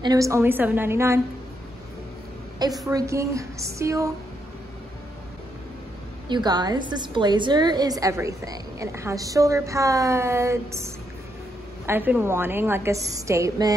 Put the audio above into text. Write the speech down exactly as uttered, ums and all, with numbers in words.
And it was only seven ninety-nine. A freaking steal. You guys, this blazer is everything. And it has shoulder pads. I've been wanting like a statement.